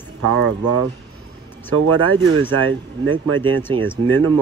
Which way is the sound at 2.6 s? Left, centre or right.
Right.